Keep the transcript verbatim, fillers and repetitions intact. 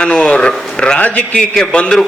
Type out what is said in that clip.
ನಾನು ರ- ರಾಜಕೀಯಕ್ಕೆ ಬಂದರೂ.